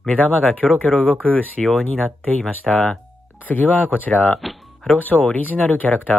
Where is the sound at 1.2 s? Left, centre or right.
Left.